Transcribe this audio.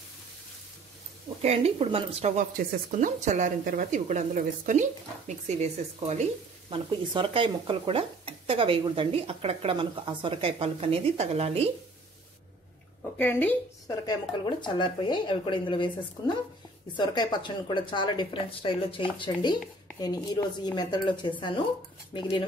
Okay అండి, ఇప్పుడు మనం స్టవ్ ఆఫ్ చేసేసుకుందాం. చల్లారిన తర్వాత ఇవి కూడా అందులో వేసుకొని మిక్సీ వేసేసుకోవాలి. మనకు ఈ సొరకాయ ముక్కలు కూడా మెత్తగా వేయకూడదండి, అక్కడక్కడ మనకు ఆ సొరకాయ పలుకు అనేది తగలాలి. ఓకే అండి, సొరకాయ ముక్కలు కూడా చల్లారిపోయాయి, అవి కూడా ఇందులో వేసేసుకుందాం. ఈ సొరకాయ పచ్చడిని కూడా చాలా డిఫరెంట్ స్టైల్లో చేయించండి. నేను ఈరోజు ఈ మెథడ్లో చేశాను. మిగిలిన